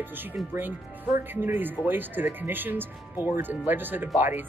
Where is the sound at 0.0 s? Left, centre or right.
Right.